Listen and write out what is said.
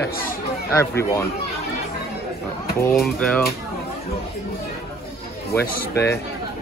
Yes, everyone. Bournville, Wispy.